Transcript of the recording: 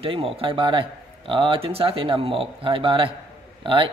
Trí 1 2 3 đây. Đó, chính xác thì nằm 1 2 3 đây. Đấy.